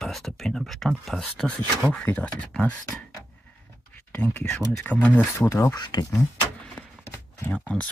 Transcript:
Passt der Pinabstand? Passt das? Ich hoffe, dass das passt. Ich denke schon, das kann man nur so draufstecken. Ja, und